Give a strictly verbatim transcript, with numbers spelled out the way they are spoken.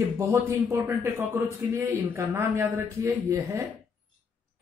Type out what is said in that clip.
ये बहुत ही इंपॉर्टेंट है कॉकरोच के लिए, इनका नाम याद रखिए, ये है।